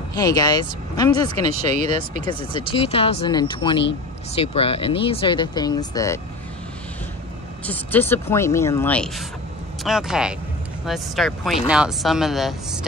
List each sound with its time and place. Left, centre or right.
0.1 s speech: centre
7.6 s speech: centre